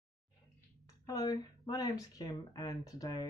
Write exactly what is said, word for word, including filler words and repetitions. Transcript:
Hello, my name's Kim and today